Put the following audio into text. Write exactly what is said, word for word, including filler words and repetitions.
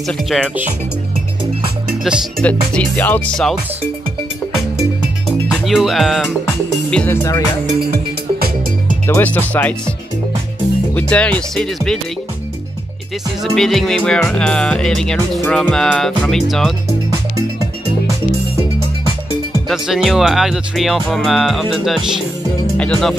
Church, the, the, the, the out south, the new um, business area, the western sides. With there you see this building. This is the building we were uh, having a look from, uh, from Hilton. That's the new Arc de Triomphe from, uh, of the Dutch. I don't know.